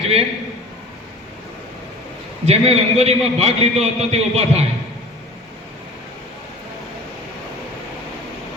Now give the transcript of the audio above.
જેમણે રંગોલીમાં ભાગ લીધો હતો તે ઊભા થાય.